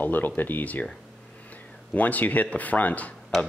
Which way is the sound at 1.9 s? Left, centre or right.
Left.